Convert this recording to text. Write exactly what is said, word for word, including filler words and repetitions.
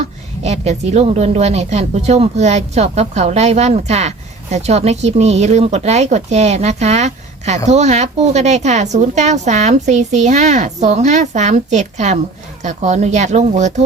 แอดกับสีลงดวนๆให้ท่านผู้ชมเพื่อชอบกับเขาไล่วันค่ะ ถ้าชอบในคลิปนี้อย่าลืมกดไลค์กดแชร์นะคะ ค่ะโทรหาปู่ก็ได้ค่ะ ศูนย์ เก้า สาม สี่ สี่ ห้า สอง ห้า สาม เจ็ด ค่ะค่ะขออนุญาตลงเบอร์โทร